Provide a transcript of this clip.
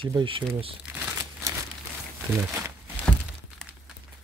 Спасибо еще раз. Так.